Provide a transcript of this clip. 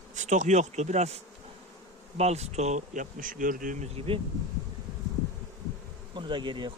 Stok yoktu. Biraz bal stoğu yapmış gördüğümüz gibi. Bunu da geriye koy.